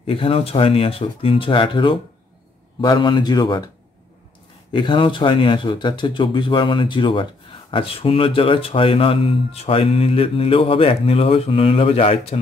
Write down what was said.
এখানেও 6 নিয়ে আসো, 3 6 18 বার মানে 0 বার। এখানেও 6 নিয়ে আসো, 4 6 24 বার মানে 0 বার। আর শূন্যের জায়গায় 6 না, 6 নিলেও হবে, 1 নিলেও হবে, শূন্য নিলেও হবে, যা ইচ্ছা।